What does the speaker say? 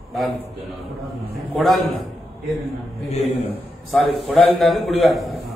Nani, Kodali Nani, sorry Kodali Nani, Gudivada.